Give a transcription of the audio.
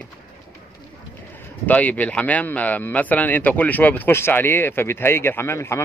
طيب الحمام مثلا انت كل شوية بتخش عليه فبتهيج الحمام، الحمام.